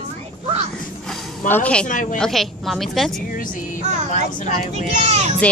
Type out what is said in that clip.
Okay, okay, mommy's good. New Year's Eve, Miles and I went.